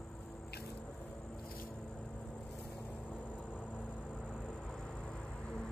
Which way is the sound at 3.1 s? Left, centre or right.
Left.